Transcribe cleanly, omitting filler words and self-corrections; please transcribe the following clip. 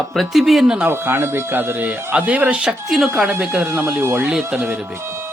ಪ್ರತಿಭೆಯನ್ನು ನಾವು ಕಾಣಬೇಕಾದರೆ, ಆ ದೇವರ ಶಕ್ತಿಯನ್ನು ಕಾಣಬೇಕಾದರೆ ನಮ್ಮಲ್ಲಿ ಒಳ್ಳೆಯತನವಿರಬೇಕು.